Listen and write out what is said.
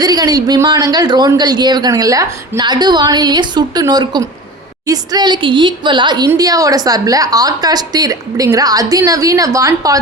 எதிரிகளின் விமானங்கள், ட்ரோன்கள், ஏவுகணைகளை நடுவானிலேயே சுட்டு நொறுக்கும். இஸ்ரேலுக்கு ஈக்குவலாக இந்தியாவோட சார்பில் ஆகாஷ்தீர் அப்படிங்கிற அதிநவீன வான்